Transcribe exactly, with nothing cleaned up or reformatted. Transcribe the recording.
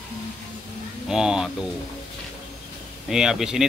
Oh, tuh. Nih habis ini.